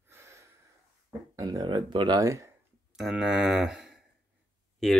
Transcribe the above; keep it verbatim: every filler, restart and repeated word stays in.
And the red bird eye. And uh, here.